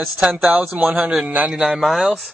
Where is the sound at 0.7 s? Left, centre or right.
Right.